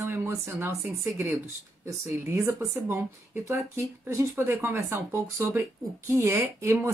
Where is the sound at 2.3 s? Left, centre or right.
Right.